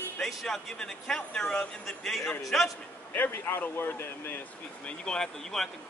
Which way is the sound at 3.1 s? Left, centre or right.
Left.